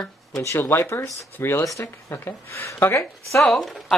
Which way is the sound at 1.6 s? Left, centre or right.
Left.